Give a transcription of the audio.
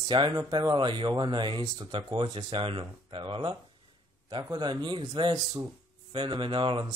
Sjajno pevala, Jovana je isto takođe sjajno pevala. Tako da njih dve su fenomenalan.